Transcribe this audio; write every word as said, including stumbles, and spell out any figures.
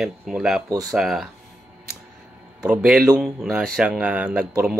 Mula po sa Probellum na siyang uh, nag-promote.